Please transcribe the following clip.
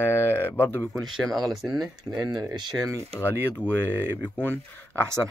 برضو بيكون الشامي أغلى سنة، لأن الشامي غليظ وبيكون أحسن.